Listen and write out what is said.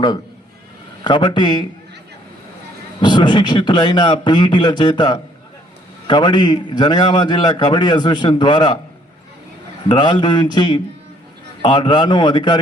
ఉండదు. కాబట్టి సుశిక్షితులైన పీఈటీల చేత కబడ్డీ జనగామ జిల్లా కబడ్డీ అసోసియేషన్ ద్వారా డ్రాలు తీయించి ఆ డ్రాను అధికారిక.